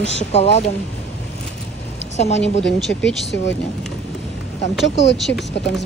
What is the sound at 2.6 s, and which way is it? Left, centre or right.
Speech, centre.